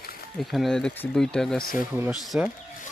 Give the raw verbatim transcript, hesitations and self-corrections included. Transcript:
এখানে দেখছি দুইটা গাছে ফুল আসছে।